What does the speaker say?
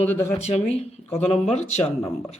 তোমাদের দেখাচ্ছি আমি কত নম্বর, 4 নম্বর।